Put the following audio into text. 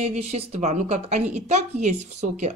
Вещества. Ну как они и так есть в соке.